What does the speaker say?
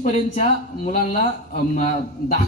पर्यंतच्या मुलांना.